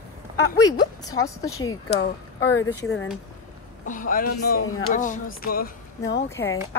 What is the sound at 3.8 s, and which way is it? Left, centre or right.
Speech, left.